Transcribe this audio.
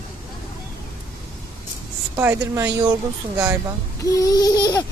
Spiderman, yorgunsun galiba.